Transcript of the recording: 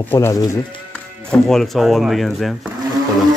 Olib qoladi o'zi. Qoqib olib sovib oldim deganingizda ham olib qoladi.